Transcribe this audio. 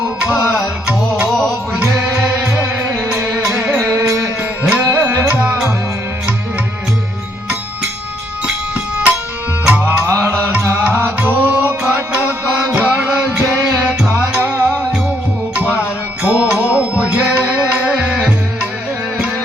ઉપર કોપ છે. કાળના તો કટક જડશે, કાયા ઉપર કોપ છે.